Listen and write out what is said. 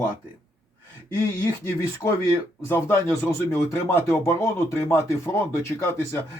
І їхні військові завдання, зрозуміли: тримати оборону, тримати фронт, дочекатися.